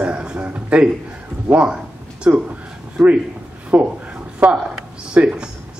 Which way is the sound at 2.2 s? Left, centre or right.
Right.